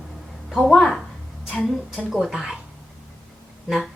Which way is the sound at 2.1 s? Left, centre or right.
Centre.